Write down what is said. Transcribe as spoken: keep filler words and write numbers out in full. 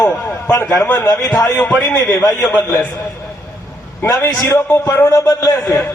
પણ ઘરમાં નવી થાળી પડી ને વેવાઈઓ બદલે છે, નવી શિરોકો પરુણ બદલે છે.